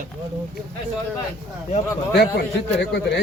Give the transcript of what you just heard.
53, 70, 71.